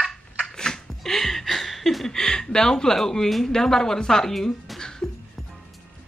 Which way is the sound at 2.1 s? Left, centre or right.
Centre.